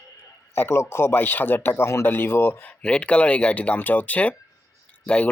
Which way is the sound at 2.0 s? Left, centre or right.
Left.